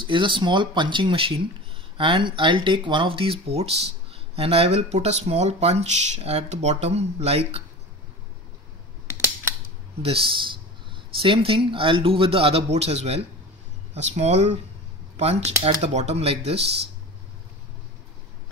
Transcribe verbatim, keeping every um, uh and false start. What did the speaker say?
Is a small punching machine, and I'll take one of these boards and I will put a small punch at the bottom like this. Same thing I'll do with the other boards as well. A small punch at the bottom like this.